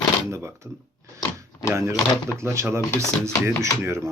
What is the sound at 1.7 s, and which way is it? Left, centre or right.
Speech, right.